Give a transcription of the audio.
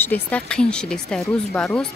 Шудеста, қин шудеста рӯз ба рӯз.